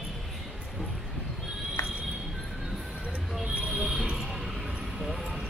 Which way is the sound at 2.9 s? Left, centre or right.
Right.